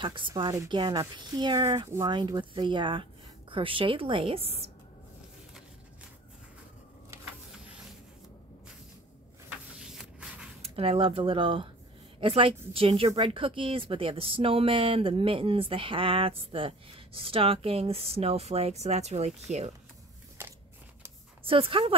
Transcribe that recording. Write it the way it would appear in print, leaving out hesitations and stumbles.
Tuck spot again up here, lined with the crocheted lace. And I love the little, it's like gingerbread cookies, but they have the snowmen, the mittens, the hats, the stockings, snowflakes. So that's really cute. So it's kind of